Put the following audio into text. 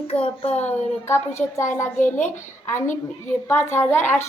कापूस वेचायला गेले आणि 5800.